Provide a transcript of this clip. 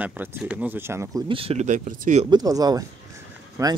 Не працює. Ну, звичайно, коли більше людей, працює обидва зали. Менше.